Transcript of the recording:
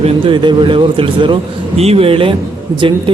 ಎಂದು ಇದೇ ವೇಳೆ ಅವರು ತಿಳಿಸಿದರು. ಈ ವೇಳೆ ಜಂಟಿ.